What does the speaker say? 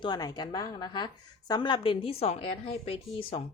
ตัวไหนกันบ้างนะคะสำหรับเด่นที่ 2 แอดให้ไปที่ 2